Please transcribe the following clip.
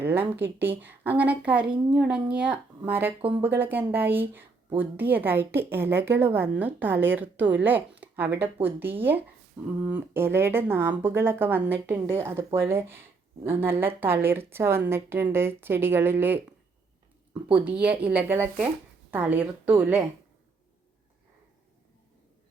വെള്ളം കിട്ടി. അങ്ങനെ കരിഞ്ഞുണങ്ങിയ മരക്കൊമ്പുകളൊക്കെ എന്തായി? പുതിയതായിട്ട് ഇലകൾ വന്നു തളിർത്തു അല്ലേ? അവിടെ പുതിയ ഇലയുടെ നാമ്പുകളൊക്കെ വന്നിട്ടുണ്ട്. അതുപോലെ നല്ല തളിർച്ച വന്നിട്ടുണ്ട് ചെടികളിൽ. പുതിയ ഇലകളൊക്കെ തളിർത്തു അല്ലേ?